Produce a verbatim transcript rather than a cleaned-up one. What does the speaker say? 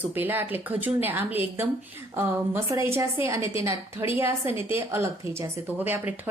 પહેલાં, એટલે ખજૂરને આંબલી એકદમ મસળાઈ જશે અને તેના ઠળિયા હશે ને તે અલગ થઈ જશે. તો હવે આપણે.